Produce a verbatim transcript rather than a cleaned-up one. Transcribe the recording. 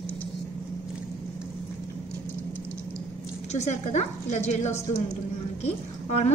చూసారు కదా, ఇలా జెల్ వస్తూ ఉంటుంది మనకి. ఆల్మోస్ట్.